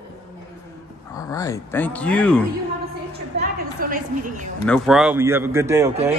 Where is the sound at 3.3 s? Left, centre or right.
Right.